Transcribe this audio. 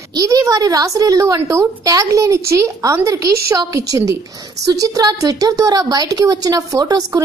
ఇవి వారి రాసలీలలు అంటూ ట్యాగ్ లైన్ ఇచ్చి అందరికీ షాక్ ఇచ్చింది. సుచిత్ర ట్విట్టర్ ద్వారా బయటికి వచ్చిన ఫోటోస్.